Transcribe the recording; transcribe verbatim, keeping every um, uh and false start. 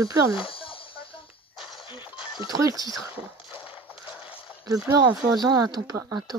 Je pleure même. J'ai trouvé le titre, quoi. Je pleure en faisant un top, un top.